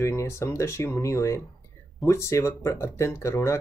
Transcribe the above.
જોઈને સમદર્શી મુનિઓએ મુજ સેવક પર અત્યંત કરુણા.